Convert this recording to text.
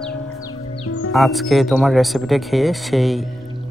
আজকে তোমার রেসিপিটা খেয়ে সেই।